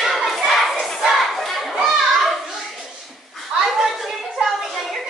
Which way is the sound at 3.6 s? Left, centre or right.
Centre.